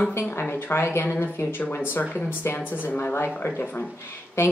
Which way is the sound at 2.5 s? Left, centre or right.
Left.